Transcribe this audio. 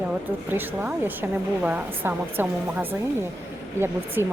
Я от тут прийшла, я ще не була саме в цьому магазині, якби в цій.